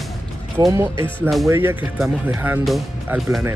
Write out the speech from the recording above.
¿Cómo es la huella que estamos dejando al planeta?